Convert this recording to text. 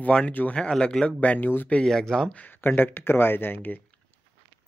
1 जो है अलग अलग वेन्यूज़ पे ये एग्ज़ाम कंडक्ट करवाए जाएंगे।